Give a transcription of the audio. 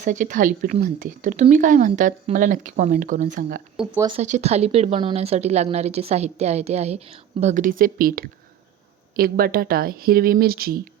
उपवासाचे थालीपीठ म्हणते. तर तुम्ही काय म्हणतात मला नक्की कॉमेंट करून सांगा. उपवासाचे थालीपीठ बनवण्यासाठी लागणारे जे साहित्य आहे ते आहे भगरीचे पीठ, एक बटाटा, हिरवी मिरची.